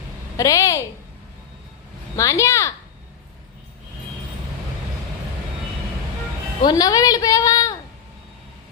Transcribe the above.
రే మాన్యా, ఉన్నావా వెళ్ళిపోయావా?